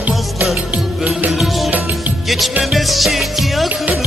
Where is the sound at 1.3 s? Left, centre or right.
Centre.